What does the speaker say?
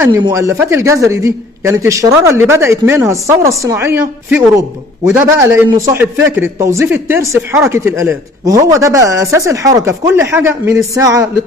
ان مؤلفات الجزري دي كانت الشرارة اللي بدأت منها الثورة الصناعية في أوروبا، وده بقى لأنه صاحب فكرة توظيف الترس في حركة الآلات، وهو ده بقى أساس الحركة في كل حاجة من الساعة.